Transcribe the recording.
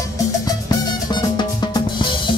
(no speech)